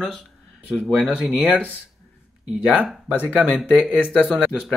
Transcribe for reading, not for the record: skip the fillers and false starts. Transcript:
Sus buenos in-ears y ya, básicamente estas son los